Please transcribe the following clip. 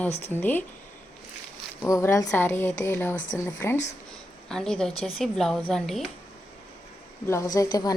వస్తుంది. ఓవరాల్ శారీ అయితే ఇలా వస్తుంది ఫ్రెండ్స్. అండ్ ఇది వచ్చేసి బ్లౌజ్ అండి. బ్లౌజ్ అయితే 1.